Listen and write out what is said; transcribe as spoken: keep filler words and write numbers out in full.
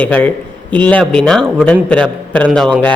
இல்லை அப்படின்னா உடன் பிற பிறந்தவங்க.